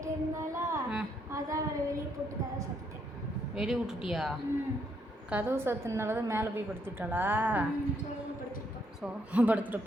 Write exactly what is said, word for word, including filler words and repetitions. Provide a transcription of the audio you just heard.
இருந்தாலா? ஆ. அதான் அவளை வெளியே போட்டு கதவை சாத்திட்டேன். வெளியே விட்டுட்டியா? ம். கதவு சாத்துனால தான் மேலே போய் படுத்துட்டாளா? ம், சோகமா படுத்திருப்பா. சோகமாக படுத்துட்டு.